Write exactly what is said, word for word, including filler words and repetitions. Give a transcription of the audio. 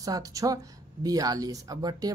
सात छः बयालीस, अब बटे।